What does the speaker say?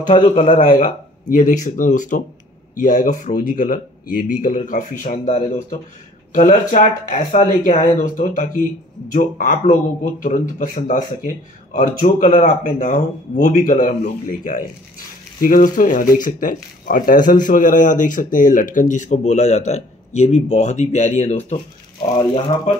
चौथा जो कलर आएगा ये देख सकते हैं दोस्तों, ये आएगा फ्रोजी कलर। ये भी कलर काफ़ी शानदार है दोस्तों। कलर चार्ट ऐसा लेके आए हैं दोस्तों ताकि जो आप लोगों को तुरंत पसंद आ सके और जो कलर आप में ना हो वो भी कलर हम लोग लेके आए हैं। ठीक है दोस्तों, यहाँ देख सकते हैं। और टैसल्स वगैरह यहाँ देख सकते हैं, ये लटकन जिसको बोला जाता है, ये भी बहुत ही प्यारी है दोस्तों। और यहाँ पर